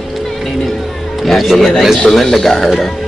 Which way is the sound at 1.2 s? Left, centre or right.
Centre.